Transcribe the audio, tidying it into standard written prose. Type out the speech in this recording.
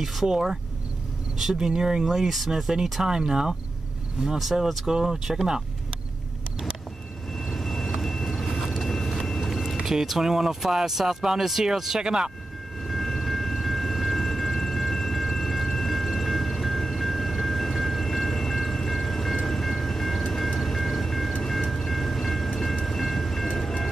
4 should be nearing Ladysmith any time now. Enough said, let's go check them out. Okay, 2105 southbound is here. Let's check them out.